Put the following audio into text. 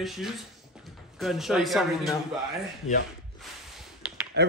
Issues. Go ahead and show you something now. Buy. Yep.